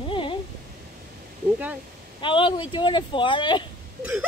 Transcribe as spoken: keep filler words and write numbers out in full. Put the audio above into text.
All right. Okay. How long are we doing it for?